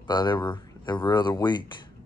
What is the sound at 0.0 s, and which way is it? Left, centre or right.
Speech, centre.